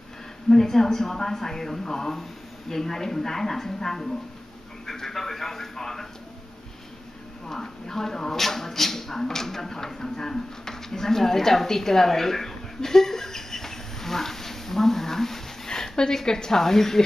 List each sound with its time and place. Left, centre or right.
0.5 s speech: centre
4.8 s a sound: centre
5.3 s speech: centre
7.4 s speech: centre